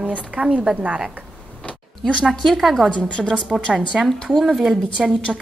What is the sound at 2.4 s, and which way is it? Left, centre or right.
Speech, centre.